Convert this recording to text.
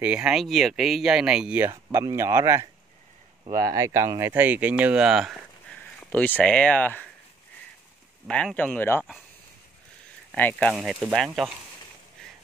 Thì hái về cái dây này về băm nhỏ ra, và ai cần thì cái như tôi sẽ bán cho người đó. Ai cần thì tôi bán cho.